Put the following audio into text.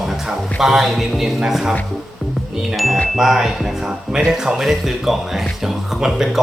นะครับ ป้ายเน้นๆนะครับ นี่นะฮะป้ายนะครับ ไม่ได้เขาไม่ได้ซื้อกล่องนะเดี๋ยวมันเป็นกล่อง